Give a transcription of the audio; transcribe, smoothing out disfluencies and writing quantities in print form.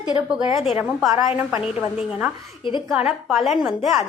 திருப்புகழை தினமும் பாராயணம் பண்ணிட்டு வந்தீங்கன்னா இதுக்கான பலன் வந்து